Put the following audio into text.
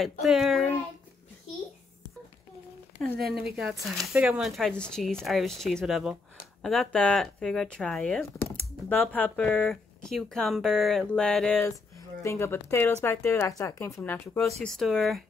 Right there. And then we got, I think I want to try this cheese, Irish cheese, whatever. I got that. Figured I'd try it. Bell pepper, cucumber, lettuce, thing of potatoes back there. That came from Natural Grocery Store.